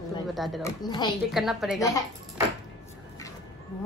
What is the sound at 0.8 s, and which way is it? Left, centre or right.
Speech, centre.